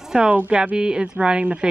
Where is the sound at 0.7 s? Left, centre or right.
Right.